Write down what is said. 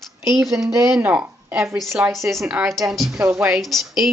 Even they're not, every slice isn't identical weight.